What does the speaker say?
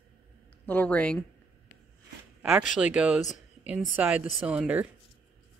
Little ring actually goes inside the cylinder.